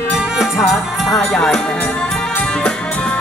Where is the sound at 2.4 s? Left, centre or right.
Centre.